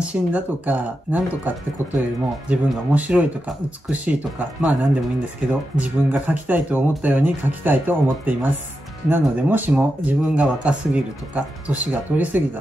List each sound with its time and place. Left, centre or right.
0.0 s speech: centre